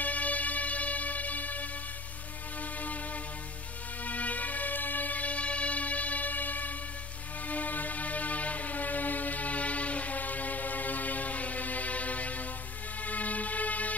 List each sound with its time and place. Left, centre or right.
0.0 s music: left
4.0 s music: left